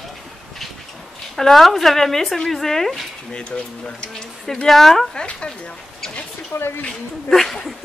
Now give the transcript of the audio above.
Alors, vous avez aimé ce musée? Tu m'étonnes. C'est bien? Très très bien. Merci pour la visite.